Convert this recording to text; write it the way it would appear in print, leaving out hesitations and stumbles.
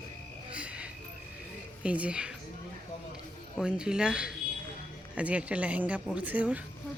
এই যে ঐন্দ্রিলা আজকে একটা লেহেঙ্গা পরছে ওর।